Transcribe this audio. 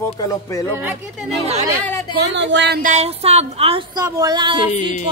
Boca los pelos. Aquí tenemos. Mira, ¿cómo voy a andar esa volada así?